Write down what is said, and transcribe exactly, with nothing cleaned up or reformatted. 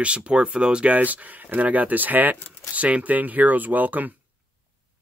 Your support for those guys. And then I got this hat. Same thing, Heroes Welcome.